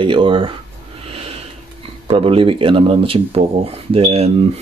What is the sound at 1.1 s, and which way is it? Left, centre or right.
Sniff, right.